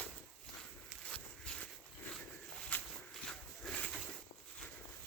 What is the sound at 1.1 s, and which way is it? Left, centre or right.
Walk, centre.